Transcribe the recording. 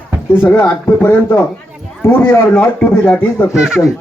ते सगळं आटपेपर्यंत to be or not to be, that is the question.